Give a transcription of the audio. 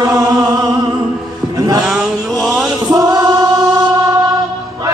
And down the waterfall.